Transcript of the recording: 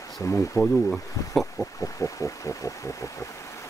Ça manque pas d'eau, hein.